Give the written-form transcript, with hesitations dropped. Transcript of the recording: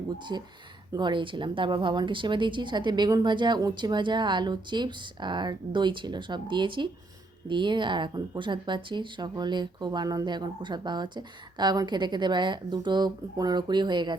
গুছিয়ে ঘরেই ছিলাম। তারপর ভগবানকে সেবা দিয়েছি, সাথে বেগুন ভাজা, উচ্ছে ভাজা, আলু চিপস আর দই ছিল, সব দিয়েছি। দিয়ে আর এখন প্রসাদ পাচ্ছি, সকলে খুব আনন্দে এখন প্রসাদ পাওয়া হচ্ছে। তা এখন খেতে খেতে প্রায় 2টো 15-20 হয়ে গেছে।